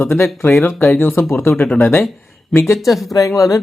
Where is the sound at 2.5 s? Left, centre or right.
Left.